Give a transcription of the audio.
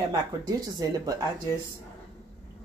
Have my credentials in it, but I just